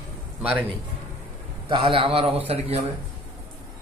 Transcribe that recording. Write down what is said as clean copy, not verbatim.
মারেনি, তাহলে আমার অবস্থাটা কি হবে?